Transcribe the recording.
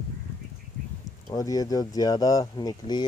और ये जो ज़्यादा निकली।